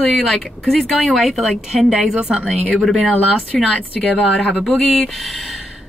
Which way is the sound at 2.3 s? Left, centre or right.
Centre.